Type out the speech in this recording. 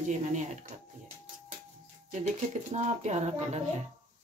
ये मैंने ऐड कर दिया है। ये देखिए कितना प्यारा कलर है।